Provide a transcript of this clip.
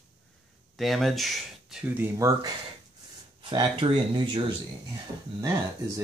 Damage to the Merc factory in New Jersey. And that is